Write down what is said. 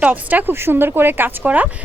টপসটা খুব সুন্দর করে কাজ করা।